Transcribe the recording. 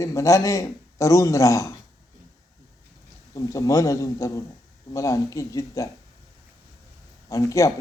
मनाने तरुण राहा. तुमचं मन अजून तरुण आहे, तुम्हाला आणखी जिद्द आहे, आणखी.